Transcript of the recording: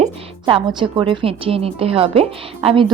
চামচে করে ফেটিয়ে নিতে হবে। আমি।